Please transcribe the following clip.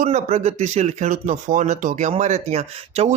પ્રગતિશીલ ખેડૂતનો ફોન હતો કે અમારે ત્યાં 14.